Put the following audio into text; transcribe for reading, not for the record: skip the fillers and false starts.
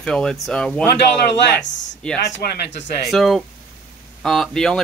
Phil, it's $1 less. Yes. That's what I meant to say. So, the only